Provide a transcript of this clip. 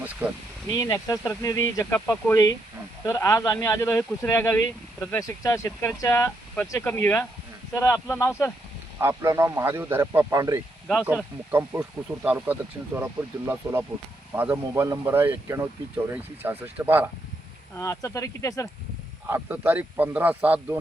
नमस्कार. मी नेक्सस प्रतिनिधी जक्कप्पा कोळी. तर आज आम्ही आलेलो आहे कुसरे या गावी. प्रत्यक्षच्या शेतकऱ्याच्या परिचय करून घेऊया. सर, आपलं नाव सर? आपलं नाव महादेव धरप्पा पांढरे. गाव सर? मुक्काम पोस्ट कुसूर, तालुका दक्षिण सोलापूर, जिल्हा सोलापूर. माझा मोबाईल नंबर आहे 9130846612. आजचा तारीख किती आहे सर? आजचा तारीख 15/7.